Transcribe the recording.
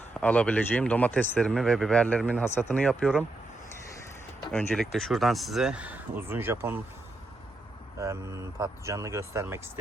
Alabileceğim domateslerimi ve biberlerimin hasatını yapıyorum. Öncelikle şuradan size uzun Japon patlıcanını göstermek istedim.